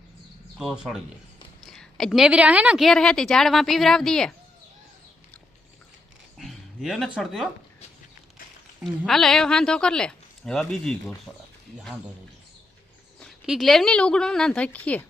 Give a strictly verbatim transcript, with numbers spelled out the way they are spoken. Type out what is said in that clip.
તો સડી જાય. આજ નેવરા હે ને ઘેર હે તે ઝાડવા પીવરાવ દઈએ. એ નથી સડતી હો. હાલો, એ વાંધો કર લે. એવા બીજી ગોળ સડાવે, એ હાંધો થઈ જાય. કીક લેવની લુગડું ના ધખીએ.